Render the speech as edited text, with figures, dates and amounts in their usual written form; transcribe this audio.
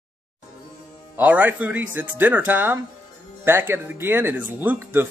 All right, foodies, it's dinner time. Back at it again. It is Luke the